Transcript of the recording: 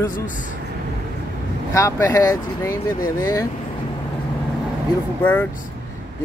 Grizzles, copperheads, you name it, they're there. Beautiful birds.